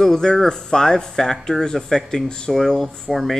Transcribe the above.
So there are 5 factors affecting soil formation.